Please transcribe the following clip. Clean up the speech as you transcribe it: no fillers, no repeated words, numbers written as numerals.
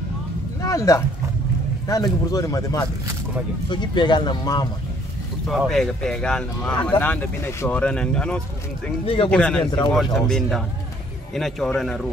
Nanda. Nanda ki profesor di matematika. Kuma ki? So ki pegal na mama. Profesor pegal na mama. Nanda bin na chora nan, anos ku tira nan si bolsa bin dal. I na chora na rua.